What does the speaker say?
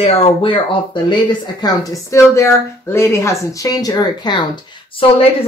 They are aware of the lady's account is still there. Lady hasn't changed her account. So ladies